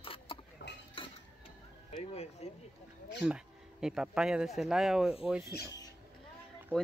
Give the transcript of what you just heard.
Y papaya de Celaya hoy.